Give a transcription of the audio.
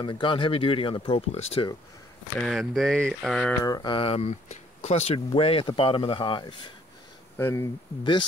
And they've gone heavy duty on the propolis too. And they are clustered way at the bottom of the hive. And this